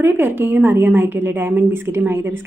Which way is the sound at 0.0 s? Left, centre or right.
Right.